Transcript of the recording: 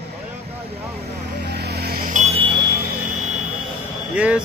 ये।